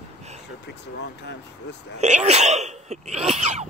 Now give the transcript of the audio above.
Sure picks the wrong times for this to happen.